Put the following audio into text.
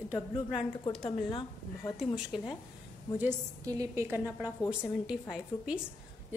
W brand का कुर्ता मिलना बहुत ही मुश्किल है। मुझे इसके लिए पे करना पड़ा 475 रुपीज़।